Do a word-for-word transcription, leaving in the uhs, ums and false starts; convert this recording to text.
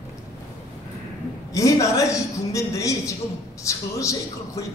이 나라 이 국민들이 지금 서서히 끓고 있는.